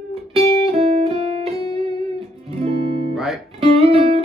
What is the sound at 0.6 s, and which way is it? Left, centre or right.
Music, right.